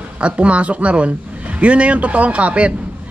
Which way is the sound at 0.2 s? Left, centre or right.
Right.